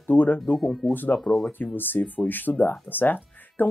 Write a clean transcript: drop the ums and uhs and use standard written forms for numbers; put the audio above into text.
Do concurso da prova que você for estudar, tá certo? Então